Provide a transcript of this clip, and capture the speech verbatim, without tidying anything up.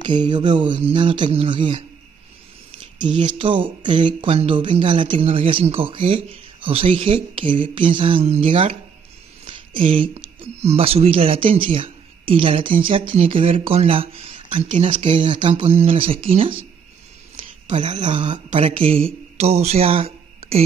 Que yo veo nanotecnología. Y esto, eh, cuando venga la tecnología cinco G o seis G, que piensan llegar, eh, va a subir la latencia. Y la latencia tiene que ver con las antenas que están poniendo en las esquinas para, la, para que todo sea.